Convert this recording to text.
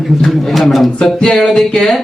ಇಲ್ಲ ಮೇಡಮ್, ಸತ್ಯ ಹೇಳೋದಿಕ್ಕೆ.